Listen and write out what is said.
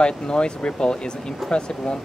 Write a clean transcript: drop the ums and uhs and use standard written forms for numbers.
Noise ripple is an impressive 1.